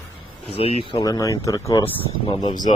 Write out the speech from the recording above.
Заїхали на Інтеркарс, треба взяти.